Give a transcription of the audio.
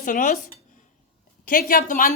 Kek yaptım.